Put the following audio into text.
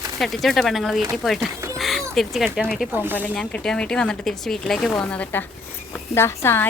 കെട്ടിച്ചുവിട്ട പെണ്ണുങ്ങൾ വീട്ടിൽ പോയിട്ട് തിരിച്ച് കെട്ടിയാൻ വീട്ടിൽ പോകുമ്പോൾ ഞാൻ കെട്ടിയാൻ വീട്ടിൽ വന്നിട്ട് തിരിച്ച് വീട്ടിലേക്ക് പോകുന്നത് കേട്ടോ. ഇതാ സാരി.